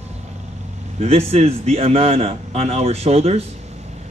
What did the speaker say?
This is the amana on our shoulders.